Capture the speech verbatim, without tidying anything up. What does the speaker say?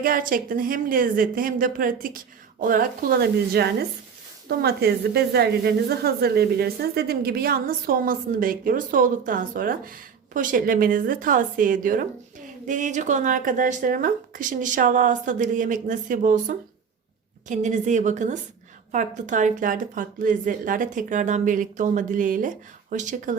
Gerçekten hem lezzetli hem de pratik olarak kullanabileceğiniz domatesli bezelyelerinizi hazırlayabilirsiniz. Dediğim gibi yalnız soğumasını bekliyoruz. Soğuduktan sonra poşetlemenizi tavsiye ediyorum. Deneyecek olan arkadaşlarıma kışın inşallah ağız tadıyla yemek nasip olsun. Kendinize iyi bakınız. Farklı tariflerde, farklı lezzetlerde tekrardan birlikte olma dileğiyle. Hoşça kalın.